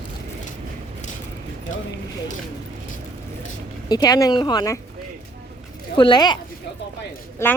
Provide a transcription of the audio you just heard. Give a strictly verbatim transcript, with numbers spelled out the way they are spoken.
อีกแถวหนึ่งหอดนะ คุณเละ หลัง.